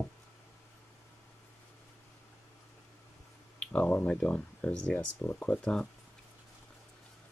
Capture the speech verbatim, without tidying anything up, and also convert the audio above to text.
Oh, what am I doing? There's the Azpilicueta.